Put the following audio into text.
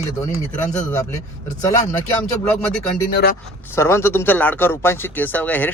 दोन्ही मित्रांचंच आपले. तर चला, नक्की आमच्या ब्लॉगमध्ये कंटिन्यू राहा. सर्वांचं तुमचा लाडका रुपांशी केसा वगैरे हेअर.